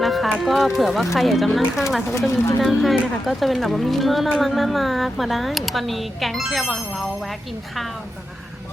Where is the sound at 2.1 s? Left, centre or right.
Left.